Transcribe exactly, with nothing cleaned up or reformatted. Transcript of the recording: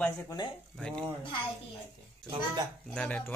পাইছে কোনে? ভাইটি। নাই নাই।